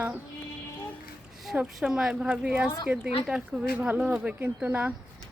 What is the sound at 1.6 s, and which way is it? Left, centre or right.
Speech, centre.